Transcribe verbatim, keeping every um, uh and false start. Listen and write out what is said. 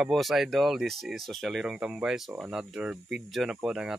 Boss Idol, this is Sosyalirong Tambay. So another video na po ang.